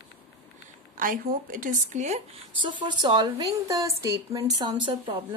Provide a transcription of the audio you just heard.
I hope it is clear. So for solving the statement sums or problem